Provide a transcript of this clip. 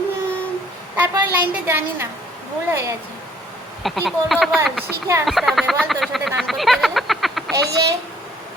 তারপর লাইনটা জানি না, ভুল হয়ে গেছে। কি করবো বল, শিখে আসতে হবে বল তোর সাথে গান করতে গেলে। এই যে।